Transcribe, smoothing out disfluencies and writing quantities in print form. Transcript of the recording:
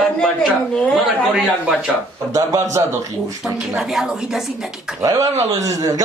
Як бача, мана кори як бача. Дар бад зад охи. Гуфтам, ки рави алоҳида зиндагӣ кунӣ. Рави алоҳида зиндагӣ.